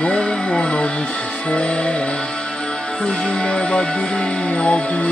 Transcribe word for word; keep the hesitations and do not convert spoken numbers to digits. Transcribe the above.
Don't wanna miss a thing. 'Cause you never dream of.